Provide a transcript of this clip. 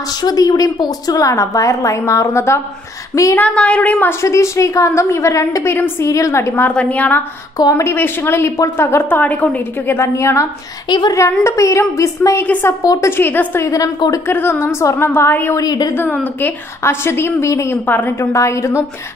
അശ്വതിയുടെയും പോസ്റ്റുകളാണ് വൈറലായി മാറുന്നത്. വീണ നായരുടെയും അശ്വതി ശ്രീകാന്തും ഇവർ രണ്ടുപേരും സീരിയൽ നടിമാർ തന്നെയാണ്. കോമഡി വേഷങ്ങളിൽ ഇപ്പോൾ തകർത്താടിക്കൊണ്ടിരിക്കുക തന്നെയാണ്. ഇവർ രണ്ടുപേരും വിസ്മയയ്ക്ക് സപ്പോർട്ട് ചെയ്ത് സ്ത്രീധനം കൊടുക്കരുതെന്നും സ്വർണം വാരിയോരി ഇടരുതെന്നൊക്കെ അശ്വതിയും വീണയും പറഞ്ഞിട്ടുണ്ടായിരുന്നു.